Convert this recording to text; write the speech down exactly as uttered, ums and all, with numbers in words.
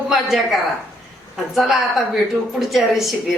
मज्जा करा. आणि चला आता भेटू पुढच्या रेसिपी.